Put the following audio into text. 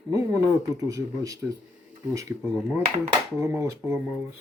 Ну, вона тут уже, бачите, трошки поламата, поламалась, поламалась.